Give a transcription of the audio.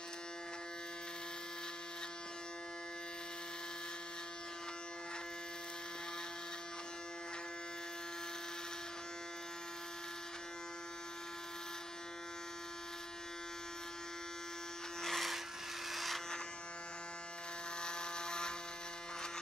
(no speech)